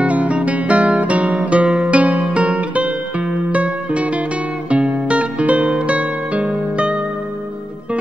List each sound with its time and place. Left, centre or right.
0.0 s guitar: right
2.3 s music: right